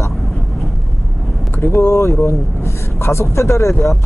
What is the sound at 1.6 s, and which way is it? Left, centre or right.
Speech, left.